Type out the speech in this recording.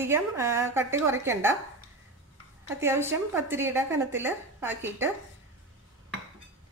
അധികം കട്ടി കുറയ്ക്കണ്ട, അത്യാവശ്യം പത്തിരിയുടെ കനത്തിൽ ആക്കിയിട്ട്.